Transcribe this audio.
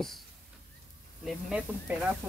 Les meto un pedazo.